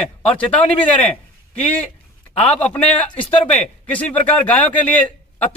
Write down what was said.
और चेतावनी भी दे रहे हैं कि आप अपने स्तर पे किसी प्रकार गायों के लिए।